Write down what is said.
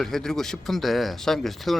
해드리고 싶은데 사장님께서 퇴근을.